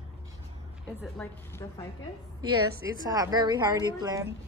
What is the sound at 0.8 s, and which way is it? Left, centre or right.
A woman's voice, centre.